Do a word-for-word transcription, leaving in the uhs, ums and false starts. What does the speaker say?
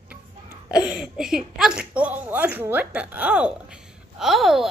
What the? Oh. Oh.